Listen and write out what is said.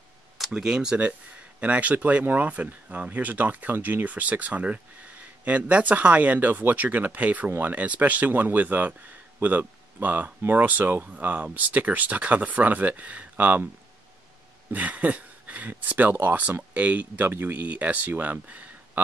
The games in it, and I actually play it more often. Here's a Donkey Kong Jr. for $600, and that's a high end of what you're going to pay for one, and especially one with a Moroso sticker stuck on the front of it. Spelled awesome, A-W-E-S-U-M.